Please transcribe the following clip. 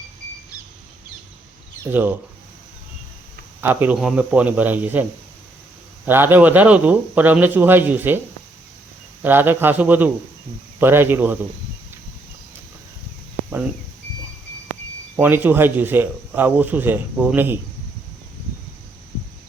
જો આ પેલું હોમે પાણી ભરાઈ ગયું છે ને. રાતે વધારે હતું પણ અમને ચુહાઈ ગયું છે. રાતે ખાસું બધું ભરાઈ ગયેલું હતું, પણ પાણી ચુહાઈ ગયું છે. આ ઓછું છે, બહુ નહીં.